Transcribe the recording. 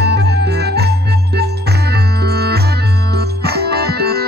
(no speech)